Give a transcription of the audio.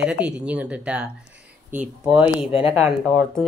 തിരിഞ്ഞു കണ്ടിട്ടാ. ഇപ്പോൾ ഇവനെ കണ്ടോടത്ത്.